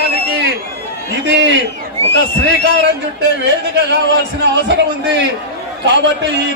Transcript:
ఇది ఒక శ్రీకారం చుట్టే వేదిక కావాల్సిన అవసరం ఉంది. కాబట్టి ఈ